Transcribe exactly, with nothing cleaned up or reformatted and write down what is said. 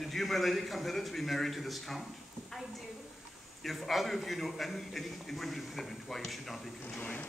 Did you, my lady, come hither to be married to this count? I do. If either of you know any, any inward impediment why you should not be conjoined,